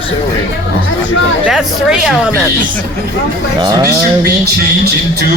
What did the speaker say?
That's three elements. So this should be changed into.